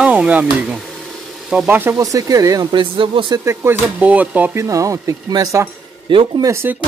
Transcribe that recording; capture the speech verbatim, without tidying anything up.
Não, meu amigo. Só basta você querer, não precisa você ter coisa boa, top não. Tem que começar. Eu comecei com